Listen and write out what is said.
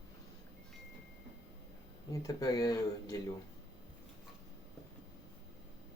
І тепер я його ділю.